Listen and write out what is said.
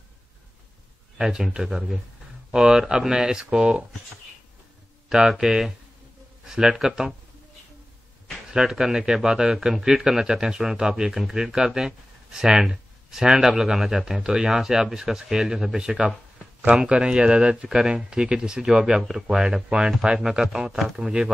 H inter करके। और अब मैं इसको ताकि सेलेक्ट करता हूँ। सेलेक्ट करने के बाद अगर कंक्रीट करना चाहते हैं स्टूडेंट तो आप ये कंक्रीट कर दें। सैंड आप लगाना चाहते हैं तो यहाँ से आप इसका स्केल जो है बेशक आप कम करें या ज़्यादा करें, ठीक है, जिससे जो अभी आपको रिक्वायर्ड है। 0.5 मैं करता हूँ ताकि मुझे।